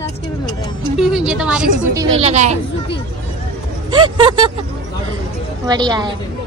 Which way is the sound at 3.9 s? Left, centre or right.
Centre.